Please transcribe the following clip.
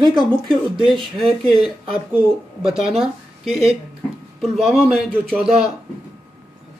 का मुख्य उद्देश्य है कि आपको बताना कि एक पुलवामा में जो 14।